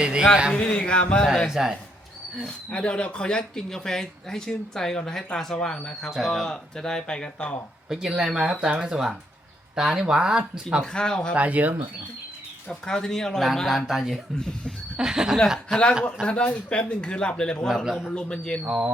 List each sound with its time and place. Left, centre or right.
0.0 s a man's voice: centre
0.5 s speech: centre
1.5 s speech: centre
2.6 s speech: centre
7.9 s speech: centre
10.9 s speech: centre
11.3 s speech: right
12.8 s speech: centre
14.3 s speech: centre
14.9 s speech: centre
15.7 s speech: centre
17.8 s speech: centre
18.1 s speech: centre
18.6 s speech: centre